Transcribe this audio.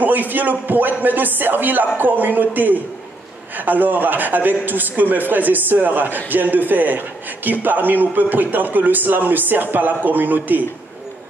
Glorifier le poète, mais de servir la communauté. Alors, avec tout ce que mes frères et sœurs viennent de faire, qui parmi nous peut prétendre que le slam ne sert pas la communauté?